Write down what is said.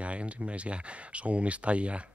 Ensimmäisiä suunnistajia.